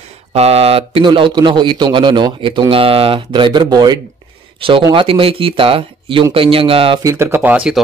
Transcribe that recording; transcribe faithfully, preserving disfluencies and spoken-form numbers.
At uh, pinull out ko na ho itong ano no, itong uh, driver board. So kung ating makikita yung kanyang uh, filter capacitor.